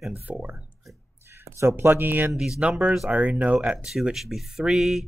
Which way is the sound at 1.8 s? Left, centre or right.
Right.